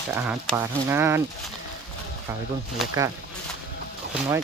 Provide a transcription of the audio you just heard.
แต่อาหารป่าทั้งนั้น พาไปเบิ่งบรรยากาศ คนน้อย